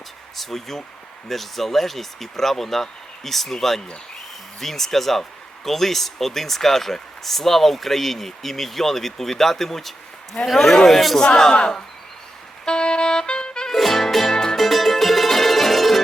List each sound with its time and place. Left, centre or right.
0.3 s speech: centre
12.6 s music: left
13.7 s music: centre
14.5 s mandolin: centre